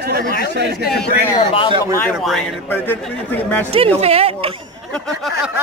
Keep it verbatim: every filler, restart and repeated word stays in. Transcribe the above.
I was just gonna bring her a bottle of my That we were going to bring wine. in, but it didn't, we didn't think it matched the yellow Didn't fit. decor.